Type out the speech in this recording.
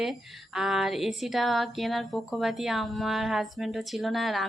আর এসিটা কেনার পক্ষপাতী আমার হাজব্যান্ডও ছিল না, আর।